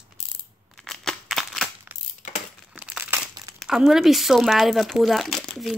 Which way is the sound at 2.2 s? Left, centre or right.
Left.